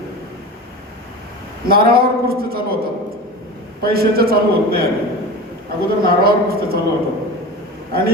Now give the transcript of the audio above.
नारळावर कुस्त्या चालू होतात, पैशाच्या चालू होत नाही आधी. अगोदर नारळावर कुस्त्या चालू होतात. आणि